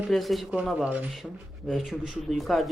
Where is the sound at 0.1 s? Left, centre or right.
Centre.